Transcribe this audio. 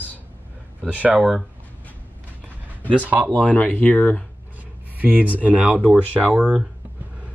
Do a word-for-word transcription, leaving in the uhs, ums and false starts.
For the shower. This hot line right here feeds an outdoor shower.